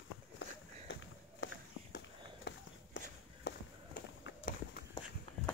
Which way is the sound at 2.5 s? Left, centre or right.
Left.